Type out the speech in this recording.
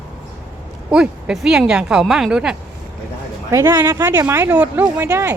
อุ้ยไปเฟี้ยงอย่างเขามั่งดูนะ ไม่ได้เดี๋ยว ไม่ได้นะคะ เดี๋ยวไม้หลุดลูกไม่ได้